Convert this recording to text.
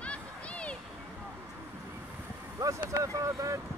Lass het even uit.